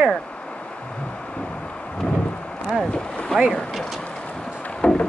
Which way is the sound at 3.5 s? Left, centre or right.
Centre.